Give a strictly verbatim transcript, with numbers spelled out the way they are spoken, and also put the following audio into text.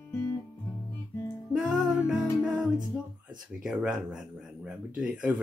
No, no, no, it's not right. So we go round and round and round and round. We do it over.